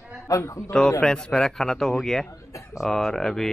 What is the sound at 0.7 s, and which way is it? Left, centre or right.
Speech, centre.